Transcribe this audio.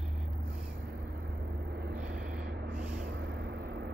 (no speech)